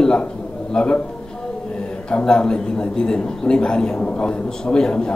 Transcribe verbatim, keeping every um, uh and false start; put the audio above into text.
लगत कामदारलाई दिन दिँदैनौँ, कुनै भारी हामी बोकाउँदैनौँ, सबै हामी।